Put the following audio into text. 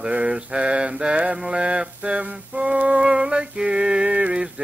Father's hand and left them for Lake Erie's.